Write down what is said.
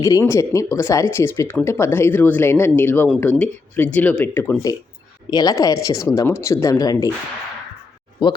Green chutney ఒకసారి చేసి పెట్టుకుంటే 15 రోజులైనా నిల్వ ఉంటుంది ఫ్రిడ్జ్లో పెట్టుకుంటే. ఎలా తయారు చేసుకుందామో చూద్దాం రండి. ఒక